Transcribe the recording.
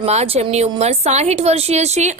જેમની ઉંમર 60 વર્ષીય છે.